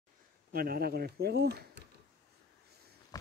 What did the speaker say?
Bueno, ahora con el fuego.